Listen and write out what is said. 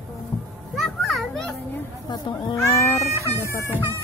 Patung ular, ada patung.